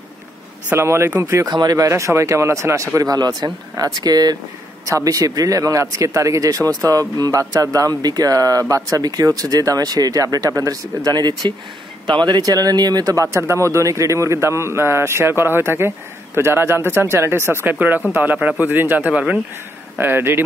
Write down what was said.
আসসালামু আলাইকুম প্রিয় খামারি ভাইরা, সবাই কেমন আছেন? আশা করি ভালো আছেন। আজকের 26 এপ্রিল এবং আজকের তারিখে যে সমস্ত বাচ্চার দাম বাচ্চা বিক্রি হচ্ছে যে দামে, সেটি আপডেট আপনাদের জানিয়ে দিচ্ছি। তো আমাদের এই চ্যানেলে নিয়মিত বাচ্চার দাম ও দৈনিক রেডি মুরগির দাম শেয়ার করা হয়ে থাকে। তো যারা জানতে চান চ্যানেলটি সাবস্ক্রাইব করে রাখুন, তাহলে আপনারা প্রতিদিন জানতে পারবেন রেডি।